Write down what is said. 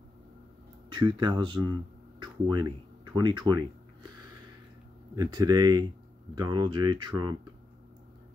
2020. And today, Donald J. Trump